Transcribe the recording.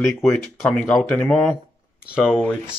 liquid coming out anymore, so it's